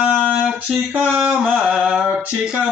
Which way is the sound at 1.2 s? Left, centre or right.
Centre.